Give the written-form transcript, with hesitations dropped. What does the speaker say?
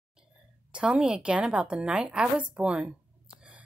Tell me again about the night I was born.